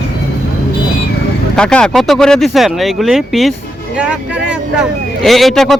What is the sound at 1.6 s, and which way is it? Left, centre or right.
Speech, centre.